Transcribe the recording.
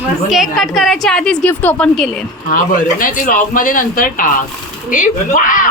Cake cut करायच्या आधीच gift open केले. हा बरं, नाही ते व्लॉग मध्ये नंतर टाक. ए.